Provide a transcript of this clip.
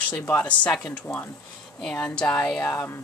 Actually bought a second one, and I